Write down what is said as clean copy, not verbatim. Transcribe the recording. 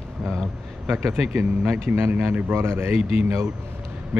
In fact, I think in 1999 they brought out an AD Note.